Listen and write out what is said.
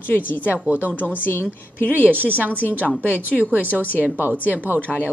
聚集在活动中心，平日也是乡亲长辈聚会休闲、保健泡茶聊。